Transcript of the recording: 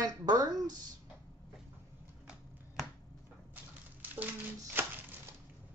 Burns. Burns.